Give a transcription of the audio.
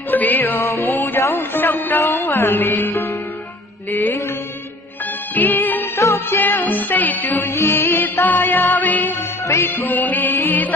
ပြီးတော်မူကြောင်းလျှောက်တောင်းပန်လေလေ။ ဤသို့ဖြင့်စိတ်တူညီသာယာပေဘိက္ခုနီ။